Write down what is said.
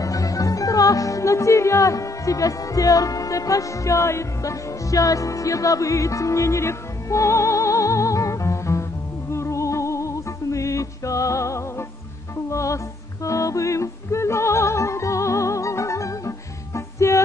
Страшно терять тебя, сердце прощается, счастье забыть мне нелегко. Грустный час ласковым взглядом.